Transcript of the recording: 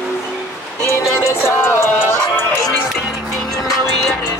In the car. If we static, then you know we got it.